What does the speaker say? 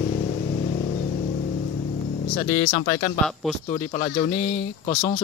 Bisa disampaikan Pak, posko di Palajau ini kosong